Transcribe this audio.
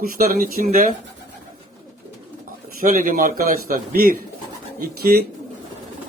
Kuşların içinde şöyle diyeyim arkadaşlar. 1, 2,